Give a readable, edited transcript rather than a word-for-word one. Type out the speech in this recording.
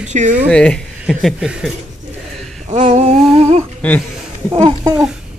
Too. Hey. Oh. Oh.